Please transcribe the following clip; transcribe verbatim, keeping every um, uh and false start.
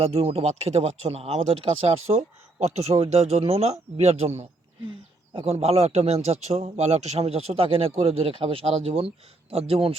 দুই মুঠো ভাত খেতে পারছো না, আমাদের কাছে আসছো অর্থ সহযোগিতার জন্য না, বিয়ার জন্য। হুম। এখন ভালো একটা ম্যান চাচ্ছ, ভালো একটা স্বামী চাচ্ছ, তাকে নিয়ে করে ধরে খাবে সারা জীবন, তার জীবন।